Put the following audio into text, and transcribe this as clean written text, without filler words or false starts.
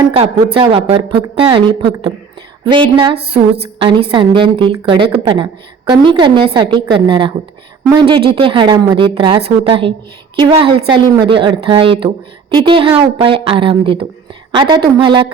कापूरचा वापर फक्त आणि फक्त वेदना, सूज आणि सांध्यांतील कडकपणा कमी करण्यासाठी करणार आहोत. म्हणजे जिथे हाडांमध्ये त्रास होत आहे किंवा हालचालीमध्ये अडथळा येतो, तिथे हा उपाय आराम देतो. आता तुम्हाला.